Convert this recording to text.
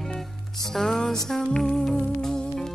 Sans amour.